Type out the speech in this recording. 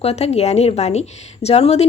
কথা, জ্ঞানের বাণী। জন্মদিন।